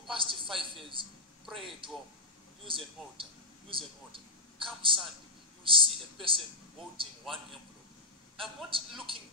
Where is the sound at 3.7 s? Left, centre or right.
Centre.